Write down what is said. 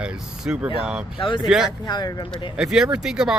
Super bomb. That was exactly how I remembered it. If you ever think about